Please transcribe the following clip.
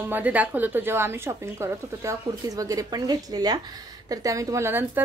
मध्ये दाखवलं होतं, जेव्हा आम्ही शॉपिंग करत होतो तेव्हा कुर्तीज वगैरे पण घेतलेल्या, तर त्या मी तुम्हाला नंतर.